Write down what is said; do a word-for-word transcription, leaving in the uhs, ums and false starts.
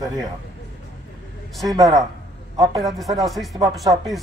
Ελευθερία. Σήμερα, απέναντι σε ένα σύστημα που σαπίζει,